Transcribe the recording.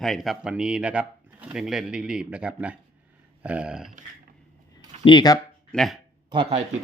ให้นะครับวันนี้นะครับเร่งเล่นรีบๆนะครับนะ นี่ครับนะถ้าใครติด